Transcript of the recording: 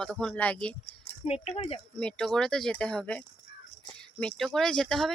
কতক্ষণ লাগে। মেট্রো করে যাবো? মেট্রো করে তো যেতে হবে, মেট্রো করে যেতে হবে।